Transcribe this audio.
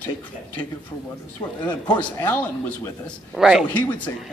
Take it for what it's worth. And of course, Alan was with us. Right. So he would say,